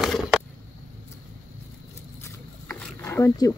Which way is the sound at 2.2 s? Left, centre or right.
Centre.